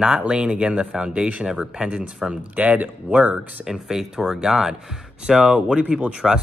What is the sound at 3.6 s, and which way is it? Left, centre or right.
Speech, centre.